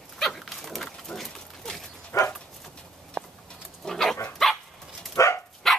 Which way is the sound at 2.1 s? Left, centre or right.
Left.